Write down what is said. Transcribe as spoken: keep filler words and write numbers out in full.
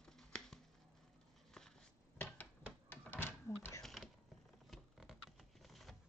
Mucho.